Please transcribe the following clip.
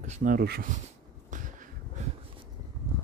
Снаружи.